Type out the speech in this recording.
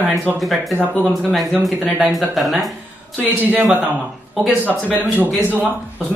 Hand swap की practice आपको कम से कम मैक्सिमम कितने टाइम तक करना है, सो ये चीजें मैं बताऊंगा। ओके, सबसे पहले मैं शोकेस दूंगा, उसमें।